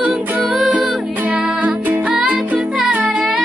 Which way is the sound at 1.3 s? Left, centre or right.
Right.